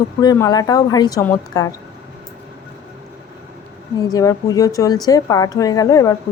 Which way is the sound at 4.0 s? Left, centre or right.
Centre.